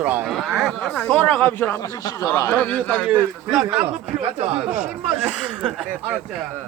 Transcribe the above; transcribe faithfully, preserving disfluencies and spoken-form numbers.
돌아가면서 한 번씩 씻어라. 그럼 이거 딱 나 딴 거 필요 없다. 씹만 씻으면 돼. 알았지?